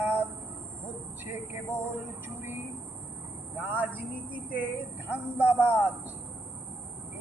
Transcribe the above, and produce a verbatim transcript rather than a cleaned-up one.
হচ্ছে কেবল চুরি, রাজনীতিতে ধান্দাবাজ।